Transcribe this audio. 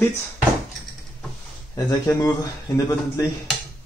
It, and I can move independently.